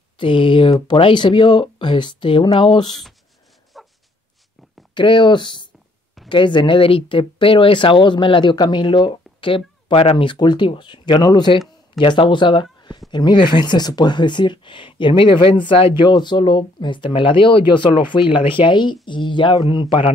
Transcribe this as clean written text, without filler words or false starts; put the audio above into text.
Por ahí se vio una hoz, creo que es de netherite, pero esa hoz me la dio Camilo, que para mis cultivos. Yo no lo usé, ya está usada. En mi defensa, eso puedo decir. Y en mi defensa, yo solo, me la dio, yo solo fui y la dejé ahí y ya para